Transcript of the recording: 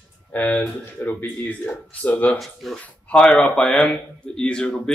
and it'll be easier. So the higher up I am, the easier it'll be.